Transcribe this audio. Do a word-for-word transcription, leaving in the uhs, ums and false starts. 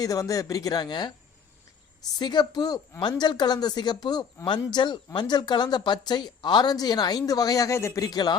இதை வந்து பிரிக்கிறாங்க. சிகப்பு, மஞ்சள் கலந்த சிகப்பு, மஞ்சள், மஞ்சள் கலந்த பச்சை, ஆரஞ்சு என ஐந்து வகையாக இதை பிரிக்கலாம்.